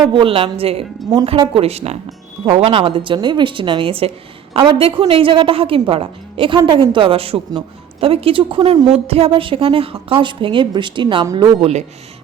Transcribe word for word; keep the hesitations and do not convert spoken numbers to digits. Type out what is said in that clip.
বললাম যে মন খারাপ করিস না, ভগবান আমাদের জন্যই বৃষ্টি নামিয়েছে। আবার দেখুন এই জায়গাটা হাকিমপাড়া, এখানটা কিন্তু আবার শুকনো, তবে কিছুক্ষণের মধ্যে আবার সেখানে আকাশ ভেঙে বৃষ্টি নামলো বলে।